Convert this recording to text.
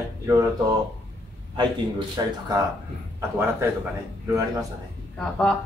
いろいろとファイティングしたりとか、あと笑ったりとかね、いろいろありましたね。 ก็